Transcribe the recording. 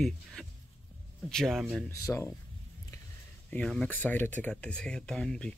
Jamming. So yeah, I'm excited to get this hair done.